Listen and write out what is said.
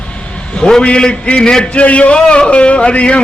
கோவிலுக்கு நேர்ச்சையோ அதிகம்.